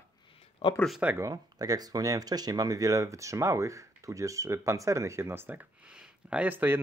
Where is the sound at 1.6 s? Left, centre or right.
Right.